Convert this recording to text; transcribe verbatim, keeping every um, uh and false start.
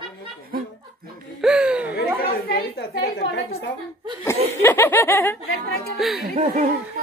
A ver, hija, desde ahorita tírate acá, Gustavo.